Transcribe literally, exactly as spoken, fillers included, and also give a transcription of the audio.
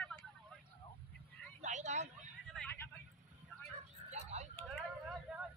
Lại đây.